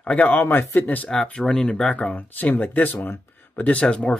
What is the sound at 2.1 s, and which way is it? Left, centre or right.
Speech, left.